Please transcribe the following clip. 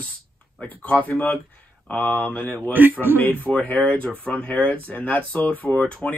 Like a coffee mug, and it was from Made for Harrods or from Harrods, and that sold for 20.